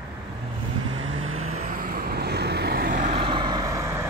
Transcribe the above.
(no speech)